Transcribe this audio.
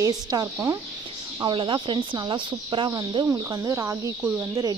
டேஸ்ட்டாக இருக்கும். அவ்வளோதான் ஃப்ரெண்ட்ஸ், நல்லா சூப்பராக வந்து உங்களுக்கு வந்து ராகி கூழ் வந்து ரெடி.